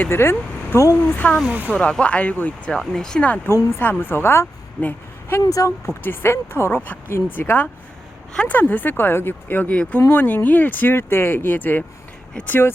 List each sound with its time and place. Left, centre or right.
0.0 s speech: left
1.1 s speech: left
1.5 s speech: right
1.7 s speech: centre
2.6 s speech: centre
3.2 s speech: left
3.5 s speech: left
5.4 s speech: left
5.8 s speech: left